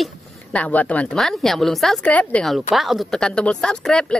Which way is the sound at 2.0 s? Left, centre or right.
Left.